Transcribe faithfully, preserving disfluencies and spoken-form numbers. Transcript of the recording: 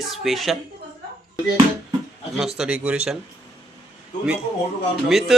Special मस्त decoration. मी मी तर.